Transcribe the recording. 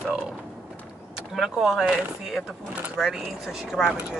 So I'm gonna call her and see if the food is ready so she can probably just